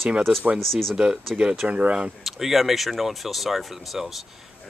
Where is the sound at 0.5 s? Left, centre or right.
Centre.